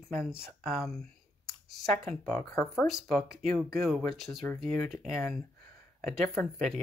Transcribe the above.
Beekman's second book. Her first book, Ew Goo, which is reviewed in a different video.